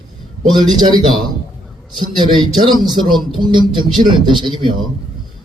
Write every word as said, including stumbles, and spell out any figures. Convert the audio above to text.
오늘 이 자리가 선열의 자랑스러운 통영 정신을 되새기며.